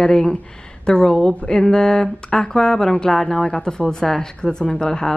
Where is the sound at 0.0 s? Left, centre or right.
Centre.